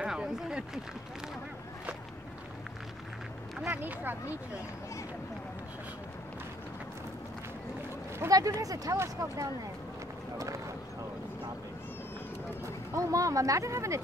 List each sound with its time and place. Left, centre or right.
0.0 s a sound: centre
3.7 s speech: right
8.3 s speech: right
8.9 s speech: right
10.3 s run: right
12.6 s speech: right